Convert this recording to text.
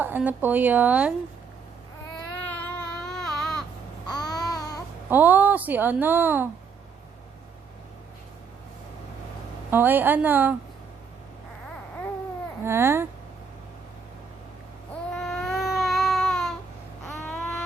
Ano po yon? Oh, si ano? Oh, ay ano? Ha?